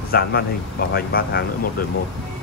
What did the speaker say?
Dán màn hình, bảo hành 3 tháng nữa, 1 đổi 1.